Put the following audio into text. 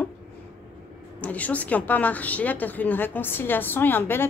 Il y a des choses qui n'ont pas marché, il y a peut-être une réconciliation, il y a un bel